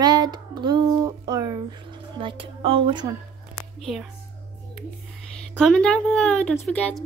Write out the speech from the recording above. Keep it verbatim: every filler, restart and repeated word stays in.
Red, blue, or like, oh, which one? Here. Comment down below, don't forget.